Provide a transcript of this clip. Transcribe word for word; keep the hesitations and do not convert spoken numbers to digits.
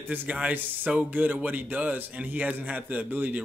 This guy's so good at what he does, and he hasn't had the ability to